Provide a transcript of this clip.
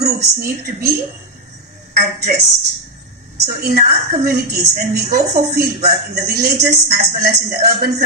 Groups need to be addressed. So in our communities, when we go for field work in the villages as well as in the urban